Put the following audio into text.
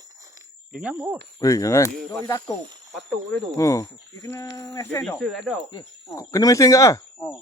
Dia nyambut. Eh, jangan. Dia takut. Patuk dia tu. Oh. Dia kena mesin tak? Dia bisa kat dok. Kena mesin ke ah? Oh.